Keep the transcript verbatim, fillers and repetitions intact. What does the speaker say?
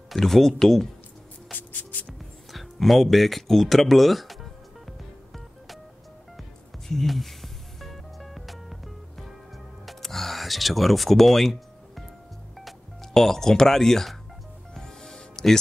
Ele voltou. Malbec Ultra Blur. Hum. Ah, gente, agora ficou bom, hein? Ó, compraria.